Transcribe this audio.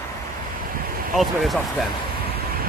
Ultimately, it's up to them.